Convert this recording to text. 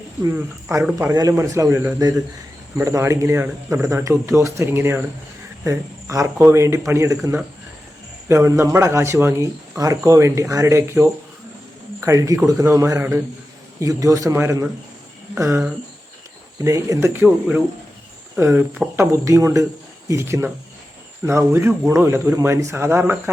ആരോട് പറഞ്ഞാലും മനസ്സിലാവില്ലല്ലോ. അതായത് നമ്മുടെ നാടിങ്ങനെയാണ്, നമ്മുടെ നാട്ടിലെ ഉദ്യോഗസ്ഥരിങ്ങനെയാണ്, ആർക്കോ വേണ്ടി പണിയെടുക്കുന്ന, നമ്മുടെ കാശ് വാങ്ങി ആർക്കോ വേണ്ടി ആരുടെയൊക്കെയോ കഴുകി കൊടുക്കുന്നവന്മാരാണ് ഈ ഉദ്യോഗസ്ഥന്മാരെന്ന്. പിന്നെ എന്തൊക്കെയോ ഒരു പൊട്ട ബുദ്ധിയും കൊണ്ട് ഇരിക്കുന്ന, ഒരു ഗുണവുമില്ലാത്ത ഒരു സാധാരണക്കാരൻ.